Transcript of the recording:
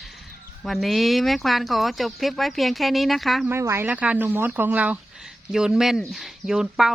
วันนี้แม่ควานขอจบคลิปไว้เพียงแค่นี้นะคะ ไม่ไหวแล้วค่ะหนุ่มมดของเรา โยนแม่น โยนเป้า